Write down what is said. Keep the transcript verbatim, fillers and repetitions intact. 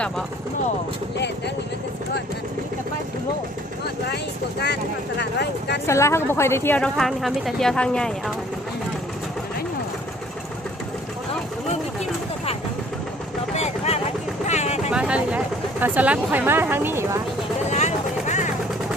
บ่ บ่ แล่นแล้วนี่มันจะสิฮอดอัน นี่จะไปคุโล ฮอดไว้กว่าการฮอดตลาดไว้กว่ากัน ส่วนหลายเขาก็บ่ค่อยได้เที่ยวดอกทางนี้ค่ะมีแต่เที่ยวทางใหญ่เอา เอามือไปกินมันก็ผ่านเราแป้งผ้ามากินผ้า มาทางนี้แหละอ่ะส่วนหลายบ่ค่อยมาทางนี้วะ ตลาดบ่ได้มา